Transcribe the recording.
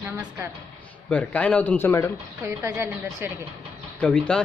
नमस्कार. बरं, काय नाव तुमचं मॅडम? कविता जालिंदर शेडगे. कविता.